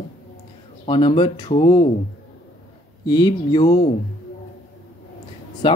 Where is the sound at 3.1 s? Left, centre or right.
Centre.